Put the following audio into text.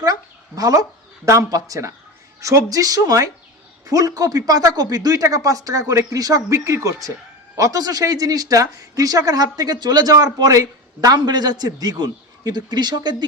ভালো দাম পাচ্ছে না। সবজির সময় ফুলকপি, পাতাকপি 2 টাকা 5 টাকা করে কৃষক বিক্রি করছে, অথচ সেই জিনিসটা কৃষকের হাত থেকে চলে যাওয়ার পরে দাম বেড়ে যাচ্ছে দ্বিগুণ। কিন্তু কৃষকের দিকে।